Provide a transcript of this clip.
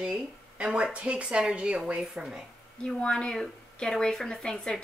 And what takes energy away from me. You want to get away from the things that are